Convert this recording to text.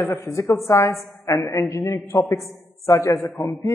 As a physical science and engineering topics such as a